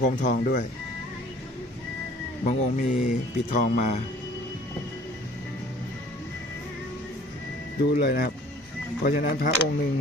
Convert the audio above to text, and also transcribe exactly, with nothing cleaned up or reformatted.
พรมทองด้วย บางองค์มีปิดทองมา ดูเลยนะครับ เพราะฉะนั้นพระองค์หนึ่ง